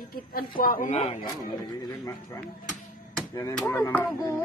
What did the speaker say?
Kit-an ko, ano? Na, yan, yan, yan, yan, yan,